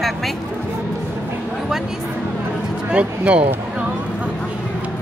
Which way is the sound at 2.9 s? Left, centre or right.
Centre.